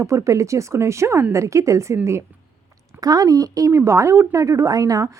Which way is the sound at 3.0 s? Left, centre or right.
Right.